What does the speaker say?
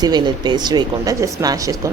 వేయలేదు, పేస్ట్ వేయకుండా just smash చేసుకొని.